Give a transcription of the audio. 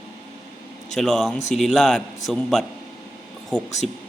ฉลองศิริราชสมบัติ 60